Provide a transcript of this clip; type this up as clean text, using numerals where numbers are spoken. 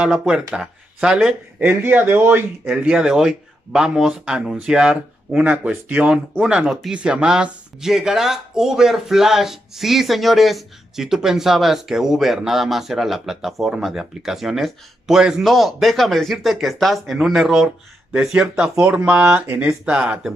A la puerta. ¿Sale? El día de hoy vamos a anunciar una cuestión, una noticia más. Llegará Uber Flash. Sí, señores, si tú pensabas que Uber nada más era la plataforma de aplicaciones, pues no, déjame decirte que estás en un error. De cierta forma, en esta temporada